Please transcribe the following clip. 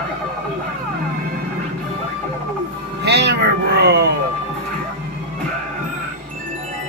Hammer Bro!